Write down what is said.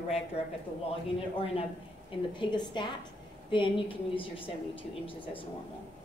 Erect or up at the wall unit or in the Pigg-O-Stat, then you can use your 72 inches as normal.